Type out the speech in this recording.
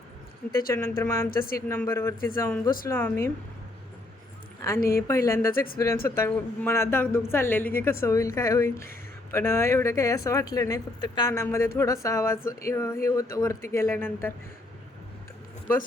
त्याच्यानंतर मग आमच्या सीट नंबरवरती जाऊन बसलो आम्ही. आणि पहिल्यांदाच एक्सपिरियन्स होता, मनात धाकधूक चाललेली की कसं होईल काय होईल, पण एवढं काही असं वाटलं नाही. फक्त कानामध्ये थोडासा आवाज हे होतं वरती गेल्यानंतर. बस.